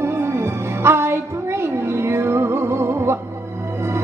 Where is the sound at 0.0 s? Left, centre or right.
Right.